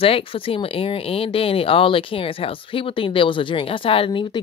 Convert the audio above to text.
Zach, Fatima, Aaron, and Danny all at Karen's house. People think that was a dream. I said I didn't even think.